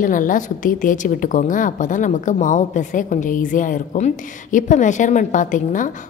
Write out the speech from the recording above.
நல்லா சுற்றி தேய்ச்சி விட்டுக்கோங்க. அப்போ தான் நமக்கு மாவு பிசைய கொஞ்சம் ஈஸியாக இருக்கும். இப்போ மெஷர்மெண்ட் பார்த்திங்கன்னா